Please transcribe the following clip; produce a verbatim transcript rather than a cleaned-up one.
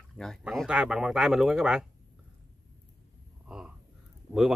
Rồi bằng tay, bằng bàn tay mình luôn á các bạn. À, bự bằng.